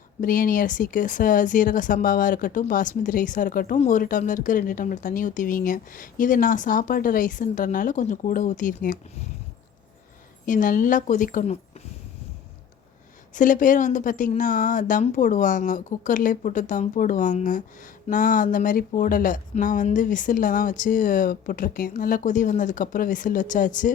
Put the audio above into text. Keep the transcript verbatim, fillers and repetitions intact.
பிரியாணி அரிசிக்கு ச சீரக சம்பாவாக இருக்கட்டும், பாஸ்மதி ரைஸாக இருக்கட்டும், ஒரு டம்ளருக்கு ரெண்டு டம்ளர் தண்ணி ஊற்றி வைங்க. இது நான் சாப்பாடு ரைஸுன்றனால கொஞ்சம் கூட ஊற்றிருக்கேன். இது நல்லா கொதிக்கணும். சில பேர் வந்து பார்த்திங்கன்னா தம் போடுவாங்க, குக்கர்லேயே போட்டு தம் போடுவாங்க. நான் அந்த மாதிரி போடலை, நான் வந்து விசிலில் தான் வச்சு போட்டிருக்கேன். நல்லா கொதி வந்ததுக்கப்புறம் விசில் வச்சாச்சு.